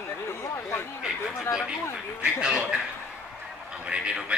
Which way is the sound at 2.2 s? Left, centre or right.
Centre.